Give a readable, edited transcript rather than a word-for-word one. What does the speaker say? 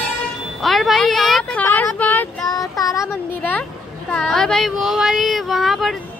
और भाई एक खास बात, तारा मंदिर है। और भाई वो वाली वहाँ पर।